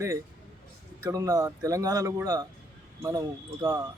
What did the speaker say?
ఇక్కడున్న తెలంగాణలో కూడా మనం ఒక.